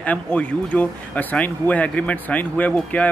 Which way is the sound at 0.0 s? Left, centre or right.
Centre.